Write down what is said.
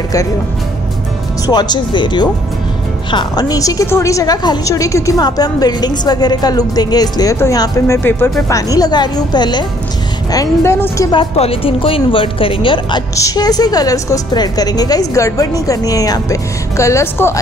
कर रही हूँ, स्वॉचेस दे रही हूँ। हाँ, और नीचे की थोड़ी जगह खाली छोड़ी क्योंकि वहाँ पे हम बिल्डिंग्स वगैरह का लुक देंगे इसलिए। तो यहाँ पे मैं पेपर पे पानी लगा रही हूँ पहले, एंड then उसके बाद पॉलीथीन को इन्वर्ट करेंगे और अच्छे से कलर्स को स्प्रेड करेंगे। गाइस गड़बड़ नहीं करनी है यहाँ पे, कलर्स को।